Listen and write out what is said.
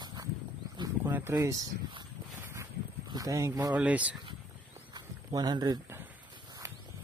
Coconut trees. I think more or less 100.